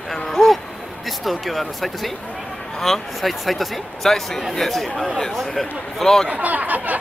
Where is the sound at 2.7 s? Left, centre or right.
Centre.